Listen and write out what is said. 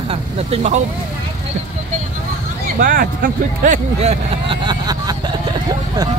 តែទិញមកហូបបាទចាំជួយទិញ។